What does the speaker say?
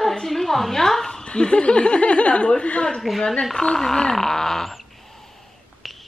지는 거 아니야? 이진이가 뭘 생각하는지 보면은 closing은. 아.